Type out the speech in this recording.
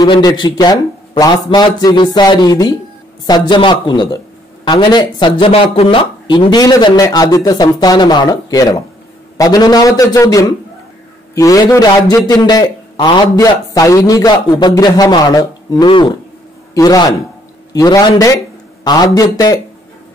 ജീവൻ രക്ഷിക്കാൻ പ്ലാസ്മ ചികിത്സാ രീതി സജ്ജമാക്കുന്നത്. അങ്ങനെ സജ്ജമാക്കുന്ന ഇന്ത്യയിലെ തന്നെ ആദ്യത്തെ സംസ്ഥാനമാണ് കേരളം. 11-ാമത്തെ ചോദ്യം, ഏതു രാജ്യത്തിന്റെ ആദ്യ സൈനിക ഉപഗ്രഹമാണ് നൂർ? ഇറാൻ. ഇറാന്റെ ആദ്യത്തെ